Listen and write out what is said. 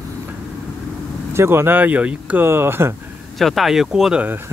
结果呢，有一个叫大叶锅的。